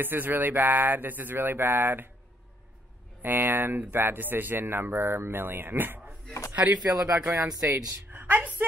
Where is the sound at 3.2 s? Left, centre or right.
Right.